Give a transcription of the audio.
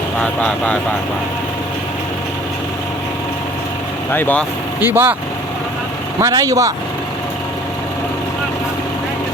ไป ไป ไป ไป ไป ได้บ่ อีกบ่ มาได้อยู่บ่